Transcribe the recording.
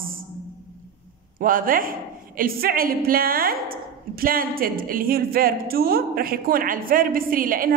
واضح؟ الفعل plant، planted اللي هي ال verb 2 رح يكون على ال verb 3 لأنها.